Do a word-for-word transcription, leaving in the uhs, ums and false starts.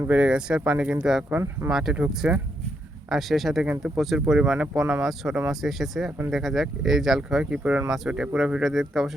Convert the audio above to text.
বেড়ে গেছে আর পানি কিন্তু এখন মাঠে ঢুকছে। আর সেই সাথে কিন্তু প্রচুর পরিমাণে পোনা মাছ, ছোট মাছ এসেছে। এখন দেখা যাক এই জাল খাওয়ায় কী পরিমাণ মাছ ওঠে। পুরো ভিডিও দেখতে অবশ্যই।